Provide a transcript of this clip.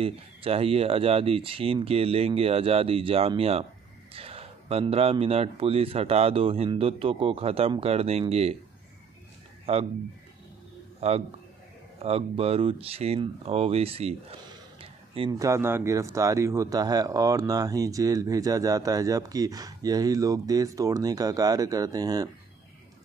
चाहिए आज़ादी, छीन के लेंगे आज़ादी। जामिया। 15 मिनट पुलिस हटा दो, हिंदुत्व को खत्म कर देंगे। अकबरुद्दीन ओवैसी। इनका ना गिरफ्तारी होता है और ना ही जेल भेजा जाता है, जबकि यही लोग देश तोड़ने का कार्य करते हैं।